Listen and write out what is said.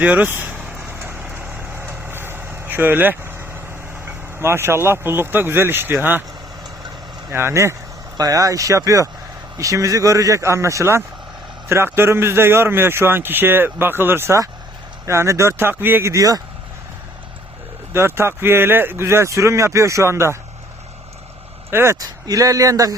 Diyoruz. Şöyle. Maşallah pulluk da güzel işliyor ha. Yani bayağı iş yapıyor. İşimizi görecek anlaşılan. Traktörümüz de yormuyor şu anki şeye bakılırsa. Yani 4 takviye gidiyor. 4 takviye ile güzel sürüm yapıyor şu anda. Evet, ilerleyen dakika.